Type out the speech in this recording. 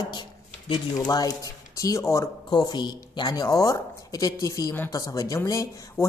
Did you like tea or coffee؟ يعني or اجت في منتصف الجملة.